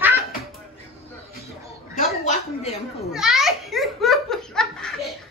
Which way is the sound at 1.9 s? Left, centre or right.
Left.